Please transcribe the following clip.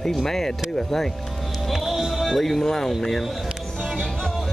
He's mad too, I think. Leave him alone, man.